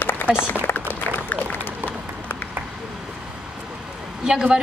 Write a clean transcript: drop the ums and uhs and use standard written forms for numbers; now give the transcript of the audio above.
Спасибо. Я говорю.